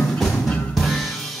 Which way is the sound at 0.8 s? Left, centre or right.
Centre.